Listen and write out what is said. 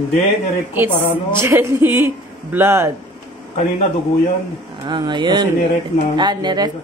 Hindi, niref ko It's para ano. Jelly blood. Kanina dugo yan. Ah, ngayon. Kasi niref na. Ah, niref.